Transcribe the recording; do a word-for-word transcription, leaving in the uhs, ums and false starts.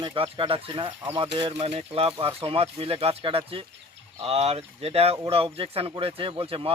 গাছ কাটাচ্ছি না, আমাদের মানে ক্লাব আর সমাজ মিলে গাছ কাটাচ্ছি। আর যেটা ওরা অবজেকশন করেছে, বলছে মা।